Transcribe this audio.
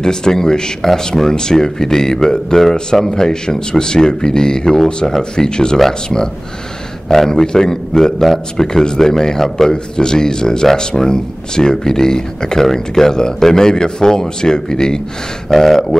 Distinguish asthma and COPD, but there are some patients with COPD who also have features of asthma. And we think that that's because they may have both diseases, asthma and COPD, occurring together. There may be a form of COPD.